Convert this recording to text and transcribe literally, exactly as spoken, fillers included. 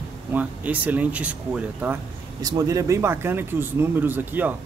Uma excelente escolha, tá? Esse modelo é bem bacana que os números aqui, ó,